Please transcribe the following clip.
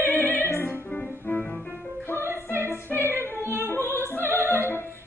Constance Fenimore was.